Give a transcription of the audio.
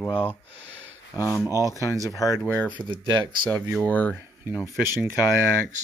Well. All kinds of hardware for the decks of your, you know, fishing kayaks.